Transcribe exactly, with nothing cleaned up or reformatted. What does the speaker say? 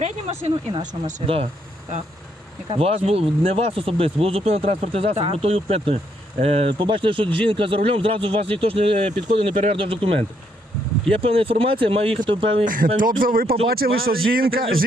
Третю машину і нашу машину. Да. Так. Яка Вас було, не вас особисто, було зупинено транспортний засіб з Так. метою опитування. Е, побачили, що жінка за рулем, зразу вас ніхто ж не підходить, не перевіряє документи. Є певна інформація, має їхати певні. певні Тобто ви побачили, що жінка,